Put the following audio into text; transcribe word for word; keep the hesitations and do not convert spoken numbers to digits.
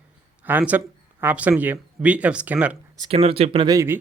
Answer option A B F Skinner. Skinner చెప్పినదే ఇది.